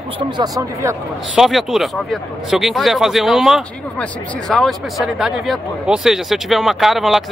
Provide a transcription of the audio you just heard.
Customização de viatura. Só viatura? Só viatura. Se alguém quiser fazer uma... Antigos, mas se precisar, a especialidade é viatura. Ou seja, se eu tiver uma caravan lá, quiser